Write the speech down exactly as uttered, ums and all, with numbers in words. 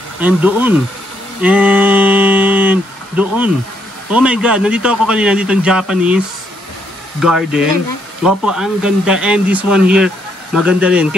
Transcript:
And doon. And doon. Oh my God, nandito ako kanina dito ng Japanese garden. Opo, ang ganda. And this one here, maganda rin.